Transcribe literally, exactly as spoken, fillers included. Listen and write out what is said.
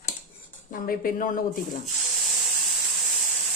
நம்ம இப்போ இன்னொன்று ஊற்றிக்கலாம்.